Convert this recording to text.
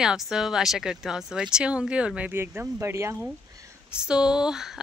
आप सब? आशा करती हूँ आप सब अच्छे होंगे और मैं भी एकदम बढ़िया हूँ।